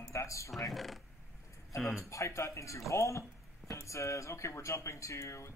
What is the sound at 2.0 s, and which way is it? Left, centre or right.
Speech, left.